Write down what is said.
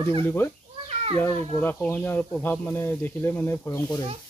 নদী বুলি কয়। ইয়াৰ গৰাখহনীয়াৰ প্ৰভাৱ মানে দেখিলে মানে ভয়ংকৰে।